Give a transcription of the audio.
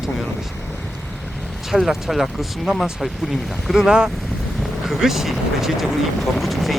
고통이 오는 것입니다. 찰나찰나 그 순간만 살 뿐입니다. 그러나 그것이 현실적으로 이 범부 중생이.